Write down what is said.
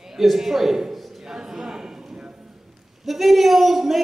is praise. The videos make